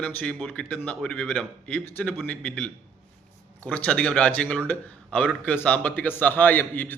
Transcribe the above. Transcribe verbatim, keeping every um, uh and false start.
ചെയ്യുമ്പോൾ കിട്ടുന്ന ഒരു വിവരം, ഈജിപ്തിന് മുന്നിൽ പിന്നിൽ കുറച്ചധികം രാജ്യങ്ങളുണ്ട്. അവർക്ക് സാമ്പത്തിക സഹായം ഈജിപ്ത്.